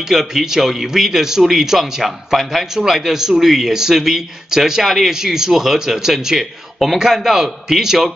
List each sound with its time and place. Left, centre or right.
0.1 s speech: centre
4.8 s speech: centre
5.2 s speech: centre